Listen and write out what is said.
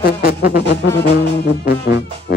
(no speech)